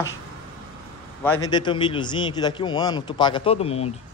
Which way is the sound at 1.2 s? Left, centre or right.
Centre.